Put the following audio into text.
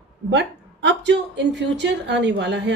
But अब जो in future आने वाला है।